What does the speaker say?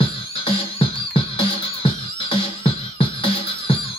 (no speech)